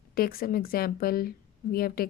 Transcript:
Take some example. We have taken.